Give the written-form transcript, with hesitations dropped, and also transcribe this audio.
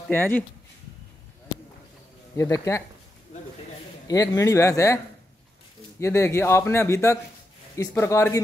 हैं जी। ये देखें, एक मिनी भैंस है। ये देखिए, आपने अभी तक इस प्रकार की।